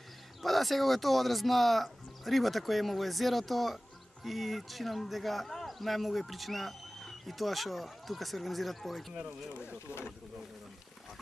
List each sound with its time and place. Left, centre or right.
0.4 s speech: centre
9.1 s speech: right